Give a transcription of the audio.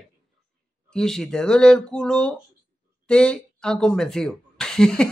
Y si te duele el culo, te han convencido.